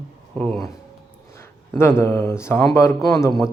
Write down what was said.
ஓ, இதான் அந்த சாம்பாருக்கும் அந்த.